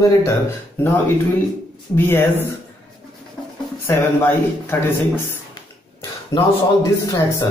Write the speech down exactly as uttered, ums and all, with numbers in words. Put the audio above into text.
Numerator, now it will be as seven by thirty-six. Now solve this fraction.